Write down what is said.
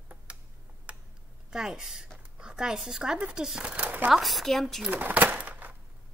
Guys, subscribe if this box scammed you.